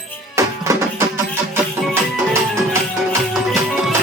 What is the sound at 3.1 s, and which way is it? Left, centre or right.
Music, centre.